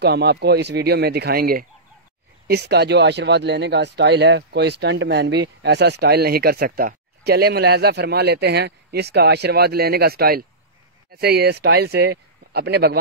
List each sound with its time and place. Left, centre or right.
0.0 s speech: right